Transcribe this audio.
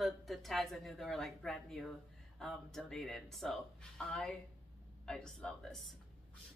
The tags, I knew they were like brand new, donated. So I just love this.